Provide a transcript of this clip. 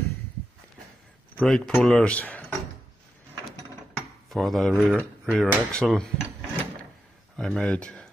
Brake pullers for the rear axle I made.